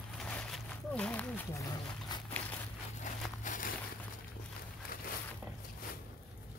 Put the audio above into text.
Oh, that is one there.